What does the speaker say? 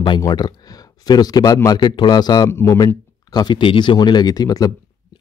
Buying order. फिर उसके बाद मार्केट थोड़ा सा मूवमेंट काफ़ी तेज़ी से होने लगी थी, मतलब।